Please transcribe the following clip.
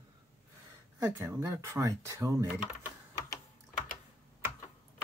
Okay, I'm going to try Telnet.